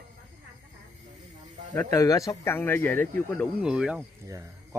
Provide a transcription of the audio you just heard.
Nó từ ở Sóc Trăng đây về để chưa có đủ người đâu. Dạ.